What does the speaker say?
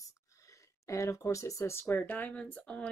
And of course it says Square Diamonds on